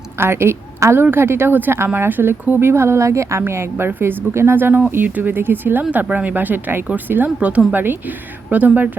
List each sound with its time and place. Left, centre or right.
0.2 s a woman's voice: right
2.6 s a woman's voice: right